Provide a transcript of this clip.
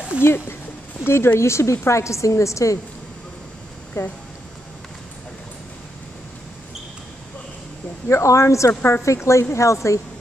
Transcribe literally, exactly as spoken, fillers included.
You, Deidre, you should be practicing this too. Okay. Yeah. Your arms are perfectly healthy.